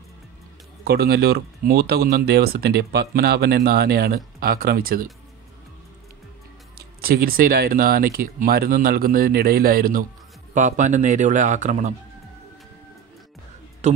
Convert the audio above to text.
കൊടുങ്ങല്ലൂർ മൂത്തകുന്നം ദേവസ്വത്തിന്റെ പത്മനാഭൻ എന്ന ആനയാണ് ആക്രമിച്ചത്. ചികിത്സയിലായിരുന്ന ആനയ്ക്ക് മരുന്ന് നൽകുന്നതിനിടയിലായിരുന്നു പാപ്പാന് നേരെയുള്ള ആക്രമണം.